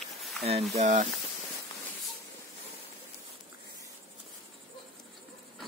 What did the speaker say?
And